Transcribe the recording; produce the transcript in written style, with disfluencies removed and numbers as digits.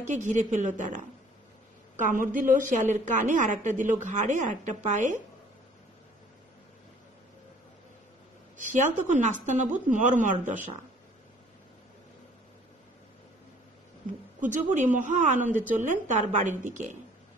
ঘিরে ফেলল তারা। কামড় দিল শিয়ালের কানে, আর একটা দিল ঘাড়ে, আর একটা পায়ে। শিয়াল তখন নাস্তানাবুদ মরমর দশা। কুজোবুড়ি মহা আনন্দে চললেন তার বাড়ির দিকে।